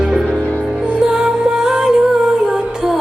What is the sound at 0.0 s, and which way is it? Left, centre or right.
Music, centre.